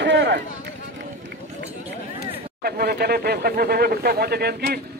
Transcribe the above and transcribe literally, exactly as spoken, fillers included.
छह रन। कदमों से चले, तेज कदमों से वो विकेट पहुंचे गेंद की।